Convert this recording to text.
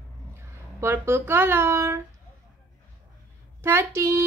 Purple color. 13.